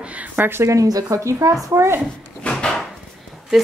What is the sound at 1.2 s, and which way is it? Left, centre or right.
Speech, right.